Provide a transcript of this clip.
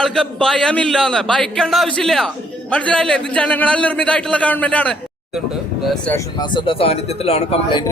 ആൾക്ക് ഭയമില്ലാന്ന്, ഭയക്കേണ്ട ആവശ്യമില്ല. മനസ്സിലായില്ലേ? ഇത് ജനങ്ങളാൽ നിർമ്മിതമായിട്ടുള്ള ഗവൺമെന്റ് ആണ്. സ്റ്റേഷൻ മാസ്റ്ററുടെ സാന്നിധ്യത്തിലാണ് കംപ്ലൈന്റ്.